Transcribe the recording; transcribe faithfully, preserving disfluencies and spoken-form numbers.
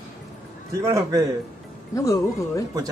Chị có được về. Nó gửi gửi.